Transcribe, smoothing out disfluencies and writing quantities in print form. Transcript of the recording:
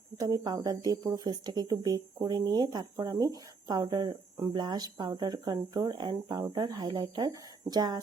তো আমি পাউডার দিয়ে পুরো ফেসটাকে একটু বেক করে নিয়ে তারপর আমি powder blush, powder contour and powder highlighter যা।